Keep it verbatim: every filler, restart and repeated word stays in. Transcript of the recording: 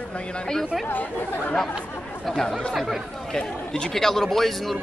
No, you're not. Are you a group? No. No, just okay. Did you pick out little boys and little